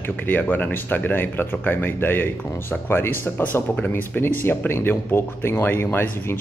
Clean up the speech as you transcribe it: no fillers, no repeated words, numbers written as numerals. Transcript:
Que eu criei agora no Instagram aí para trocar uma ideia aí com os aquaristas, passar um pouco da minha experiência e aprender um pouco. Tenho aí mais de 20